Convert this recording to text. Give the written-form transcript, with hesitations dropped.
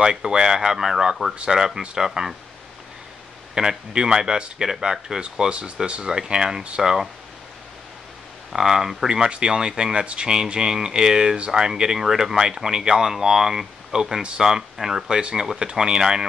Like the way I have my rockwork set up and stuff, I'm gonna do my best to get it back to as close as this as I can. So pretty much the only thing that's changing is I'm getting rid of my 20-gallon long open sump and replacing it with a 29